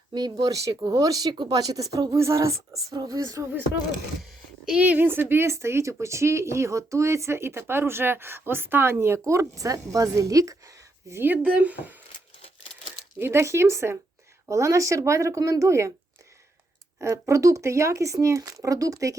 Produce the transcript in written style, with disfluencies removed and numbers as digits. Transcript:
Мій борщик у горщику, бачите, спробую зараз, спробую, спробую, спробую. І він собі стоїть у печі і готується. І тепер уже останній акорд — це базилік від Ахімси. Олена Щербань рекомендує. Продукти якісні, продукти, які